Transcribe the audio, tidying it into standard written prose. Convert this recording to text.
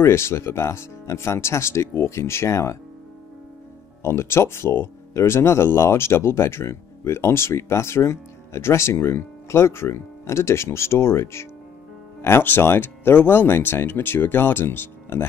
Slipper bath and fantastic walk-in shower. On the top floor, there is another large double bedroom with ensuite bathroom, a dressing room, cloakroom and additional storage. Outside, there are well-maintained mature gardens and the